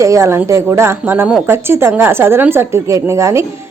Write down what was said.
చేయాలంటే కూడా మనము ఖచ్చితంగా సదరం సర్టిఫికేట్ని కానీ